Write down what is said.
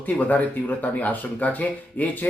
સૌથી વધારે તીવ્રતાની આશંકા છે એ છે.